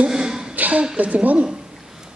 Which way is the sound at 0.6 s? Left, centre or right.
Right.